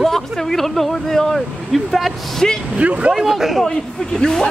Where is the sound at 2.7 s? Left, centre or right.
Right.